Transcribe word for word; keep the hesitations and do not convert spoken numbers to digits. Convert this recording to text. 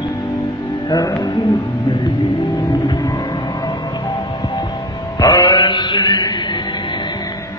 Have made. I see.